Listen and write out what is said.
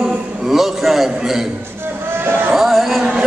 Look at me. I am.